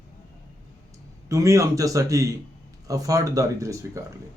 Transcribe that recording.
तुम्ही आमच्यासाठी अफाट दारिद्र्य स्वीकारले.